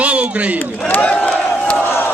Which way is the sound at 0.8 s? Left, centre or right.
Left.